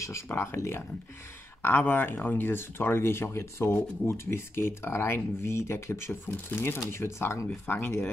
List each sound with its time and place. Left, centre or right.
0.3 s speech: left
1.6 s speech: left